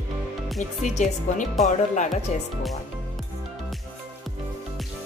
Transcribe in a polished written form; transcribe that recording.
Mixie చేసుకొని powder లాగా చేసుకోవాలి.